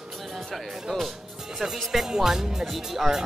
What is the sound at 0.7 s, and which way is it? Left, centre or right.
Speech, centre.